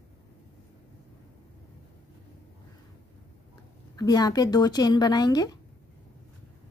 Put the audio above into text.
अब यहाँ पे 2 चेन बनाएंगे।